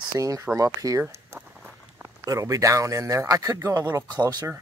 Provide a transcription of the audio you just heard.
Seen from up here. It'll be down in there. I could go a little closer.